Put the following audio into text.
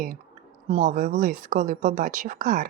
Мовив лис, коли побачив карту.